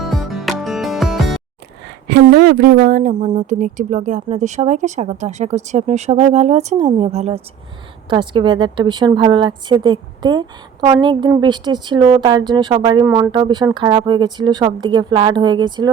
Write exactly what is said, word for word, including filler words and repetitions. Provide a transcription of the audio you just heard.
Hello everyone, আমার নতুন একটি ব্লগে আপনাদের সবাইকে স্বাগত। আশা করছি আপনারা সবাই ভালো আছেন, আমিও ভালো আছি। তো আজকে ওয়েদারটা ভীষণ ভালো লাগছে দেখতে। তো অনেক দিন বৃষ্টি ছিল, তার জন্য সবারই মনটাও ভীষণ খারাপ হয়ে গেছিলো, সব দিকে ফ্লাড হয়ে গেছিলো।